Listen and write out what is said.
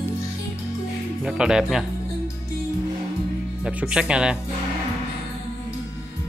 Rất là đẹp nha, đẹp xuất sắc nha anh em.